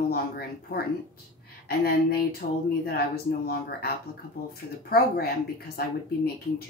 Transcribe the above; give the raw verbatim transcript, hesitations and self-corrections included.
Longer important. And then they told me that I was no longer applicable for the program because I would be making too